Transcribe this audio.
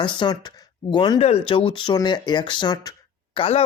65, Gondal 1461, Kala.